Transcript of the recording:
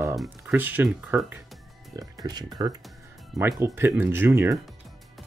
Christian Kirk. Yeah, Christian Kirk. Michael Pittman Jr.